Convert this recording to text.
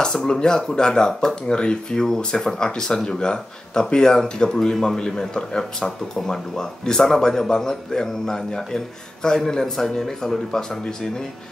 Sebelumnya aku udah dapet nge-review Seven Artisan juga, tapi yang 35 mm f1.2. Di sana banyak banget yang nanyain, "Kak, ini lensanya ini kalau dipasang di sini